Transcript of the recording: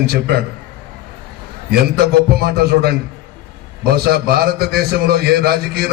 చెప్పాడు. ఎంత గొప్ప మాట చూడండి. బహుశా భారతదేశంలో ఏ రాజకీయ